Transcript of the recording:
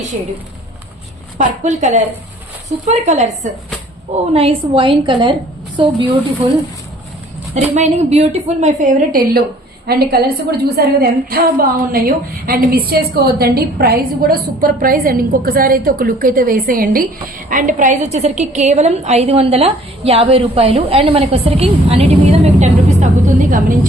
Shade purple colour, super colours. Oh nice wine colour, so beautiful. Remaining beautiful, my favourite yellow. And colours కూడా చూసారు కదా ఎంత బాగున్నాయో. And miss చేసుకోవద్దండి. Price కూడా super price. And ఇంకొకసారి అయితే ఒక లుక్ అయితే వేసేయండి. అండ్ ప్రైస్ వచ్చేసరికి కేవలం ₹550. అండ్ మనకి వచ్చేసరికి అన్నిటి మీద మీకు ₹10 తగ్గుతుంది, గమనించండి.